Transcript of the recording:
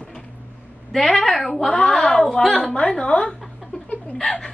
There! Wow! Wow naman, oh!